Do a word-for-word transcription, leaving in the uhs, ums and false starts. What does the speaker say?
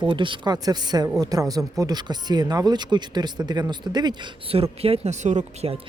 Подушка, це все от разом. Подушка з цією наволочкою чотириста дев'яносто дев'ять, сорок п'ять на сорок п'ять.